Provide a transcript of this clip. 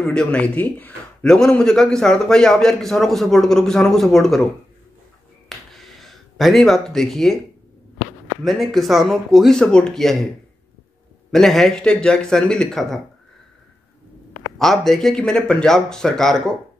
Video बनाई थी। लोगों ने मुझे कहा कि सार्थक भाई आप यार किसानों को सपोर्ट करो, किसानों को सपोर्ट करो। पहली बात तो देखिए, मैंने किसानों को ही सपोर्ट किया है। मैंने हैशटैग जय किसान भी लिखा था। आप देखिए कि मैंने पंजाब सरकार को,